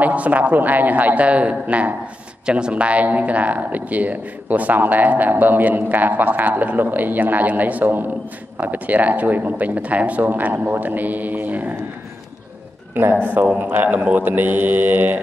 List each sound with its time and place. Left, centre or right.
0.0 s speech: right
13.0 s mantra: right